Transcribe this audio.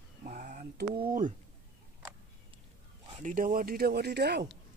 Mantul. Wadidaw, wadidaw, wadidaw.